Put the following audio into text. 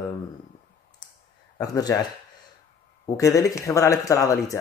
راك نرجع له. وكذلك الحفاظ على الكتلة العضلية.